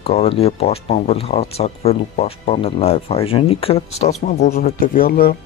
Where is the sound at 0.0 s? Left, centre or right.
Left.